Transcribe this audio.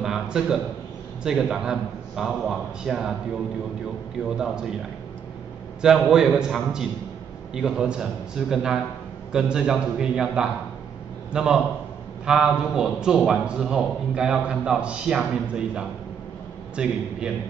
拿这个档案把它往下丢丢丢丢到这里来，这样我有个场景，一个合成，是不是跟这张图片一样大？那么它如果做完之后，应该要看到下面这一张这个影片。